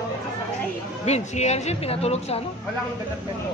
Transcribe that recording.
Bin, si ano siya, pinatulog sa ano? Wala akong dadat.